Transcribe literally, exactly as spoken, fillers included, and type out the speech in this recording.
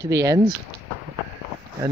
To the ends. And